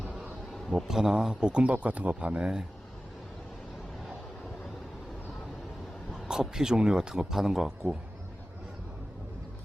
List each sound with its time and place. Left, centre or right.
0.7 s speech: centre
6.2 s speech: centre